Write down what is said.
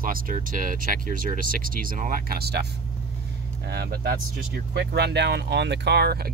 Cluster to check your 0 to 60s and all that kind of stuff. But that's just your quick rundown on the car.